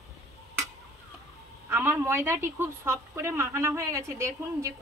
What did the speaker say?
আমার ময়দাটি খুব সফট করে মাখানো হয়ে গেছে। দেখুন যে